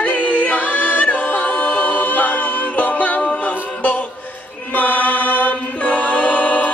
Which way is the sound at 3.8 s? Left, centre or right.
Left.